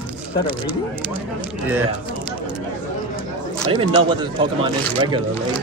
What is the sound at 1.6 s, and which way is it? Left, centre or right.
Speech, centre.